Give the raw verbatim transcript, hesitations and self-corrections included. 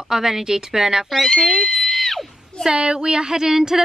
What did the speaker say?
Of energy to burn up, right, Phoebes? Yeah. So we are heading to the